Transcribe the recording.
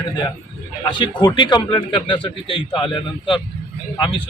द्या, अशी खोटी कंप्लेंट करण्यासाठी ते इथं आल्यानंतर आम्ही.